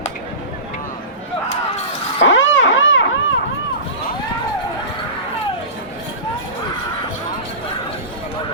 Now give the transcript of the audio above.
ఆ!